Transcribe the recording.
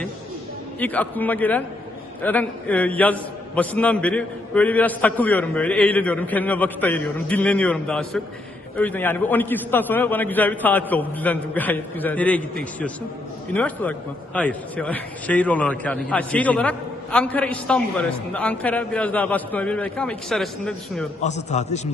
İlk aklıma gelen zaten yaz başından beri böyle biraz takılıyorum, böyle eğleniyorum, kendime vakit ayırıyorum, dinleniyorum daha çok. O yüzden yani bu 12 sınıftan sonra bana güzel bir tatil oldu, dinlendim gayet güzel. Nereye gitmek istiyorsun? Üniversite olarak mı? Hayır. Şey olarak. Şehir olarak yani. Ha, şehir olarak Ankara İstanbul arasında. Ankara biraz daha baskın olabilir belki ama ikisi arasında düşünüyorum. Asıl tatil şimdi.